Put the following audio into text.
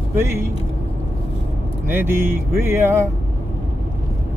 Be Neddy Greer.